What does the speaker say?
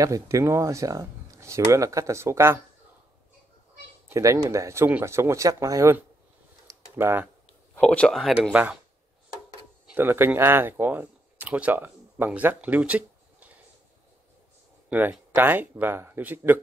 Thì tiếng nó sẽ chỉ yếu là cắt là số cao, thì đánh để chung cả trống và check nó hay hơn. Và hỗ trợ hai đường vào, tức là kênh A thì có hỗ trợ bằng jack lưu trích này cái và lưu trích đực.